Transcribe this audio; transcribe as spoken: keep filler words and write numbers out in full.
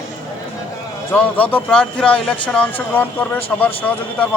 যত প্রার্থীরা ইলেকশনে অংশগ্রহণ করবে, সবার সহযোগিতার।